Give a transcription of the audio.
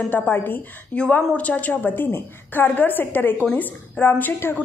जनता party युवा मोर्चाच्या वतीने खारघर सेक्टर 19 रामशेठ ठाकूर.